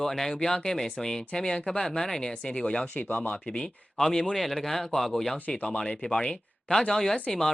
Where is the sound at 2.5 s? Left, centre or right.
Left.